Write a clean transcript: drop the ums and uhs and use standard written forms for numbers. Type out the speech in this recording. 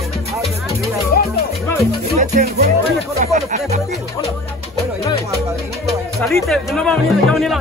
Salite, no va a venir, ya va a venir.